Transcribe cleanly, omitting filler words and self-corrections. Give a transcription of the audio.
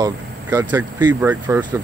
Gotta take the pee break first.